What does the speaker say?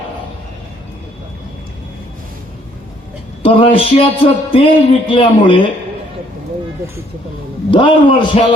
तर रशियाचं तेल विकल्यामुळे दर वर्षाला.